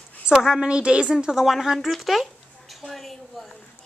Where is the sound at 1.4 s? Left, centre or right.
Centre.